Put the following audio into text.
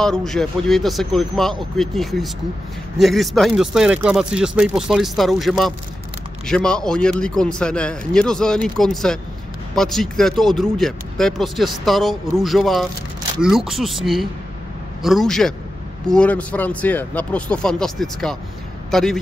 Růže, podívejte se, kolik má okvětních lístků. Někdy jsme na ní dostali reklamaci, že jsme ji poslali starou, že má ohnědlý konce. Ne, hnědozelený konce patří k této odrůdě. To je prostě starorůžová luxusní růže původem z Francie, naprosto fantastická. Tady